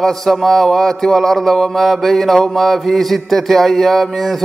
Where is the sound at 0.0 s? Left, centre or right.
Centre.